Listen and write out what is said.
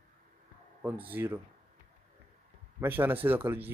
Meeshaana sidoo kale.